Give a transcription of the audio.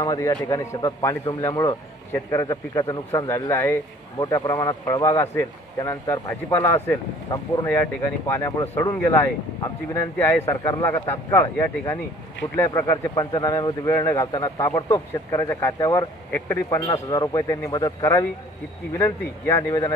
मध्ये या ठिकाणी शेतात पाणी तुंबल्यामुळं शेतकऱ्याच्या पिकाचं नुकसान झालेलं आहे. मोठ्या प्रमाणात फळबाग असेल, त्यानंतर भाजीपाला असेल, संपूर्ण या ठिकाणी पाण्यामुळे सडून गेला आहे. आमची विनंती आहे सरकारला का तात्काळ या ठिकाणी कुठल्याही प्रकारचे पंचनाम्यामध्ये वेळ न घालताना ताबडतोब शेतकऱ्याच्या खात्यावर हेक्टरी 50,000 रुपये त्यांनी मदत करावी, इतकी विनंती या निवेदनात.